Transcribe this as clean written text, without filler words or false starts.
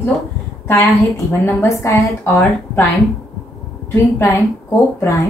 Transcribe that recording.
काय आहेत even numbers, काय आहेत odd, prime, twin prime, co prime.